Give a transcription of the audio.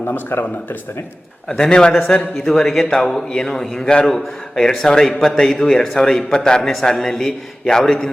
ನಮಸ್ಕಾರವನ್ನು ತಿಳಿಸ್ತೇನೆ. ಧನ್ಯವಾದ ಸರ್. ಇದುವರೆಗೆ ತಾವು ಏನು ಹಿಂಗಾರು 2025 2026ನೇ ಸಾಲಿನಲ್ಲಿ ಯಾವ ರೀತಿ.